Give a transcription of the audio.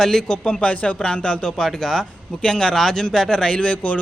కుప్పం పరిసర ప్రాంతాలతో పాటుగా ముఖ్యంగా రాజంపేట, రైల్వే.